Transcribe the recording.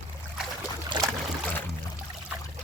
Kain na.